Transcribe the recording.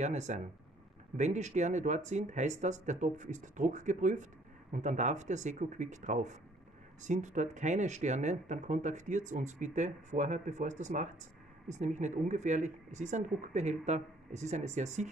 Sterne sein. Wenn die Sterne dort sind, heißt das, der Topf ist druckgeprüft und dann darf der SecuQuick drauf. Sind dort keine Sterne, dann kontaktiert uns bitte vorher, bevor es das macht. Ist nämlich nicht ungefährlich. Es ist ein Druckbehälter, es ist eine sehr sichere.